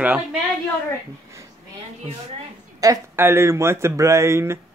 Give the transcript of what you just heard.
Like man deodorant. Man deodorant? If Ellen wants a brain.